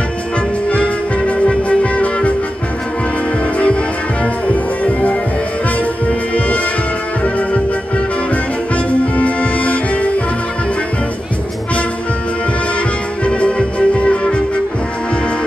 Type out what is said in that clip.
(no speech)